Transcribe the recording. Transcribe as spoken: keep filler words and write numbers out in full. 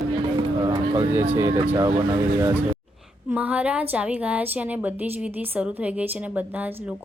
Uncle જે છે તે ચા બનાવી રહ્યા છે. મહારાજ આવી ગયા છે અને બધી જ વિધિ શરૂ થઈ ગઈ છે અને બધા જ લોકો.